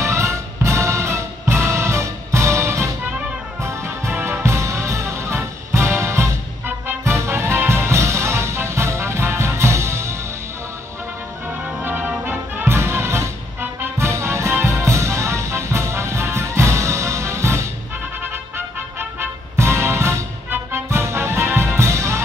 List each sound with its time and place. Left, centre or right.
0.0 s music: right
6.6 s music: right
7.2 s music: right
11.8 s music: right
18.9 s music: right